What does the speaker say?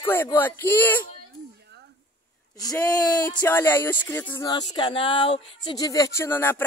Escorregou aqui. Gente, olha aí os inscritos no nosso canal, se divertindo na praia.